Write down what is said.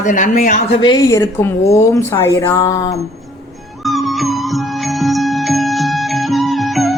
அது நன்மையாகவே இருக்கும். ஓம் சாய்ராம்.